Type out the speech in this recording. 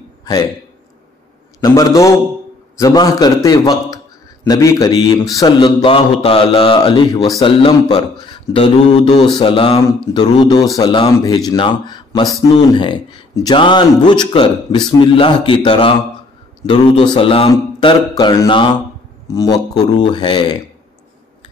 है। नंबर 2, ज़बाह करते वक्त नबी करीम सल्लल्लाहु ताला अलैहि वसल्लम पर दरूद सलाम भेजना मसनून है। जानबूझकर बिस्मिल्लाह की तरह दरूद सलाम तर्क करना मकरूह है।